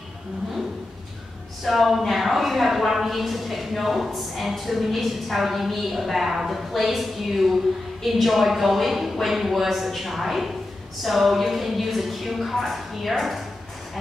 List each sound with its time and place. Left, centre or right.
1.6 s a woman's voice: centre